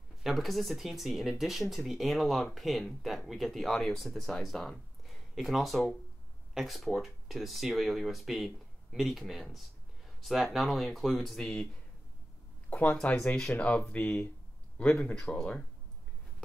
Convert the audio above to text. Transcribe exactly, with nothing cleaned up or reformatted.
Now, because it's a Teensy, in addition to the analog pin that we get the audio synthesized on, it can also export to the serial U S B MIDI commands. So that not only includes the quantization of the ribbon controller,